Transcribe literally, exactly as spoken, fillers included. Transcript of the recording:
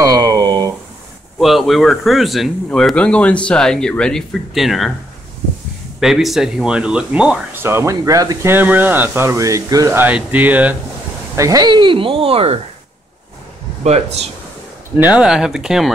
Oh, well, we were cruising. We were gonna go inside and get ready for dinner. Baby said he wanted to look more, so I went and grabbed the camera. I thought it would be a good idea. Like, hey, more! But now that I have the camera,